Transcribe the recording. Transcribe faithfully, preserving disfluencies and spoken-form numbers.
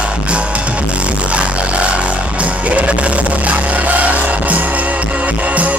You got the love. You got the love.